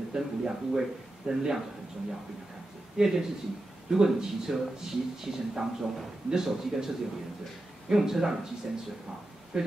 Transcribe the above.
灯不亮，因为灯亮着很重要，被人家看见。第二件事情，如果你骑车骑乘当中，你的手机跟车子有连着，因为我们车上有 G sensor 哈。所以。